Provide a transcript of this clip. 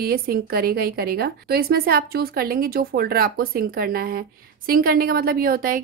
ये सिंक करेगा ही करेगा। तो इसमें से आप चूज़ कर लेंगे जो फोल्डर आपको सिंक करना है। सिंक करने का मतलब ये होता है।